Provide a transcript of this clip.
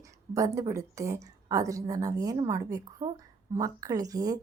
ಬಂದುಬಿಡುತ್ತೆ. ಆದ್ದರಿಂದ ನಾವೇನು ಮಾಡಬೇಕು, ಮಕ್ಕಳಿಗೆ.